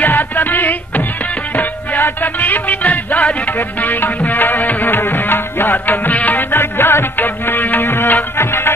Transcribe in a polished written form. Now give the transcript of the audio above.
یا تمی من الزار کبلیگنا، یا تمی من الزار کبلیگنا.